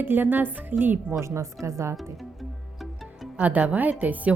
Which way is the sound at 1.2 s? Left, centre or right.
Right.